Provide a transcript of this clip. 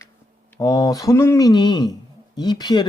손흥민이 EPL.